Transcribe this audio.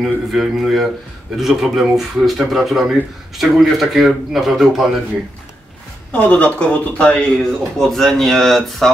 Wyeliminuje dużo problemów z temperaturami, szczególnie w takie naprawdę upalne dni. No dodatkowo tutaj ochłodzenie